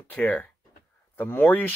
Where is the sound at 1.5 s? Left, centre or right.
Left.